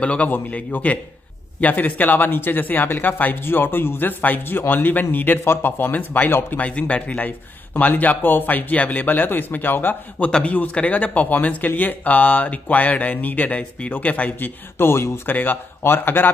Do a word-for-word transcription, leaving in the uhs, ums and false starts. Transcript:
होगा वो मिलेगी। ओके, या फिर इसके अलावा नीचे जैसे यहाँ पे लिखा five G auto uses five G only when needed for performance while optimizing battery life। तो मान लीजिए आपको five G available है तो इसमें क्या होगा, वो तभी यूज करेगा जब परफॉर्मेंस के लिए रिक्वायर्ड है, नीडेड है speed, okay five G, तो वो यूज करेगा। और अगर आप